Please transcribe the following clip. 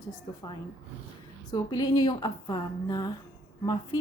Just to find. So, piliin nyo yung afam na ma-feel.